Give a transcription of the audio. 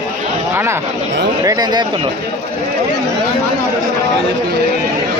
అన్నా, రేట్ ఎంత చెప్తుండ్రు?